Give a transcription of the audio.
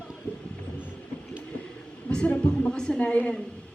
Masarap ako makasanayan.